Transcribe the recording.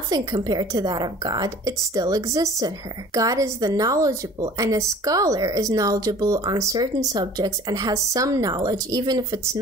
Nothing compared to that of God, it still exists in her. God is the knowledgeable, and a scholar is knowledgeable on certain subjects and has some knowledge, even if it's